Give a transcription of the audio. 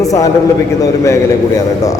Salary ലഭിക്കുന്ന ഒരു മേഖല കൂടിയാണ് കേട്ടോ.